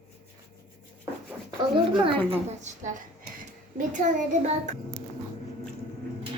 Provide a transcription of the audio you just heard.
Olur mu Bakalım. arkadaşlar? Bir tane de ben.